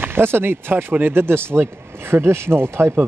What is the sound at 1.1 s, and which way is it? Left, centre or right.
Speech, right.